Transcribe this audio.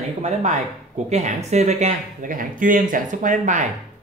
Những cái máy đánh bài của cái hãng CVK là cái hãng chuyên sản xuất máy đánh bài.